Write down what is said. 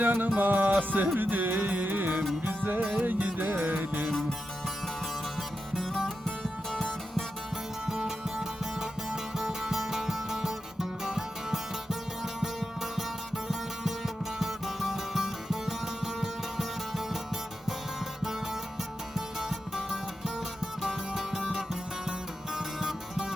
Yanıma sevdiğim, bize gidelim.